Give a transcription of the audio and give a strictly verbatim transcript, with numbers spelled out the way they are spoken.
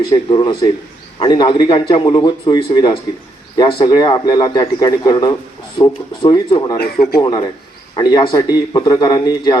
विषयक धोरण असेल आणि नागरिकांच्या मूलभूत सोयीसुविधा असतील, या सगळ्या आपल्याला त्या ठिकाणी करणं सोप सोयीचं होणार आहे, सोपं होणार आहे. आणि यासाठी पत्रकारांनी जे.